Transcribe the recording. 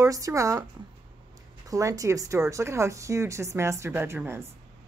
Floors throughout. Plenty of storage. Look at how huge this master bedroom is.